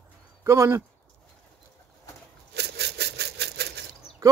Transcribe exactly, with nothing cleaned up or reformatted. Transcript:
Come on then.